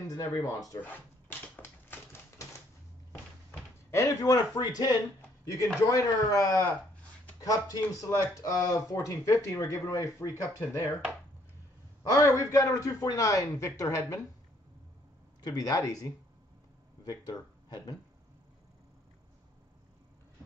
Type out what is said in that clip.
In every monster. And if you want a free tin, you can join our Cup Team Select of 14-15. We're giving away a free cup tin there. All right, we've got number 249, Victor Hedman. Could be that easy. Victor Hedman.